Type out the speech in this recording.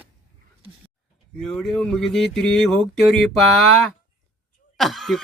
Video ಮುಗಿದೈತ್ರಿ, ಹೋಗ್ತೇವ್ರಿಪ್ಪ.